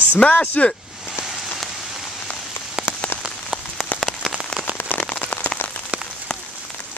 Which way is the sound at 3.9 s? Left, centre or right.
Centre.